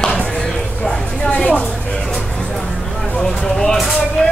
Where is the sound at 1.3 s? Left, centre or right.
Left.